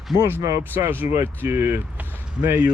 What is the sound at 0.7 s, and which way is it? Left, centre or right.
Speech, right.